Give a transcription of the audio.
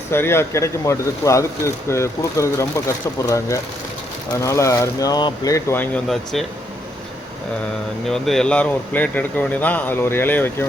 சரியாக கிடைக்க மாட்டுது. அதுக்கு கொடுக்கறதுக்கு ரொம்ப கஷ்டப்படுறாங்க. அதனால் அருமையாக பிளேட் வாங்கி வந்தாச்சு. இனி வந்து எல்லோரும் ஒரு பிளேட் எடுக்க வேண்டியதான், அதில் ஒரு இலையை வைக்க.